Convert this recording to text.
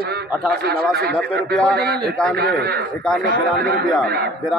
88 89 90 रुपया, 91 91 92 रुपया।